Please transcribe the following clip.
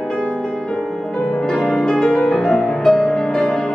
(no speech)